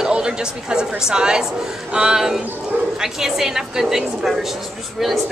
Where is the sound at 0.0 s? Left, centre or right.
Centre.